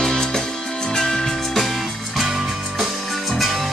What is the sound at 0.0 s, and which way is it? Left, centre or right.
Music, centre.